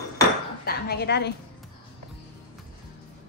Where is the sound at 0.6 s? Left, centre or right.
Left.